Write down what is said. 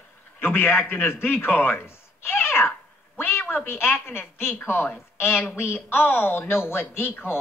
You'll be acting as decoys. Yeah, we will be acting as decoys, and we all know what decoys.